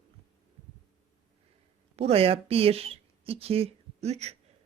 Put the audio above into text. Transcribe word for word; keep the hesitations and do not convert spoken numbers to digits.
Buraya bir, iki, üç.